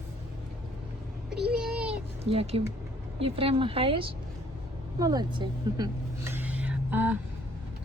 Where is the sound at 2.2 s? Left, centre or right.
Centre.